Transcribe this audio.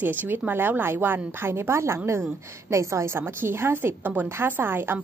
สียชีวิตมาแล้วหลายวันภายในบ้านหลังหนึ่ง ในซอยสามัคคี 50 ตำบลท่าทรายอำ